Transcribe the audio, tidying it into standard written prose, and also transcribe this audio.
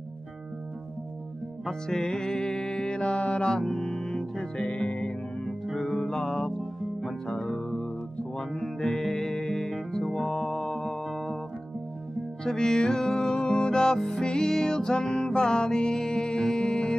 A sailor and his ain true love went out one day to walk, to view the fields and valleys.